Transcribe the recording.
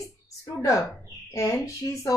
Stood up and she saw.